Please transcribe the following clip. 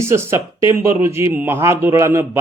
September रोजी महादुरळानं.